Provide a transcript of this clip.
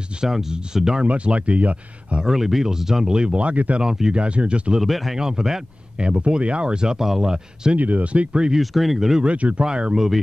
Sounds so darn much like the early Beatles. It's unbelievable. I'll get that on for you guys here in just a little bit. Hang on for that. And before the hour's up, I'll send you to a sneak preview screening of the new Richard Pryor movie.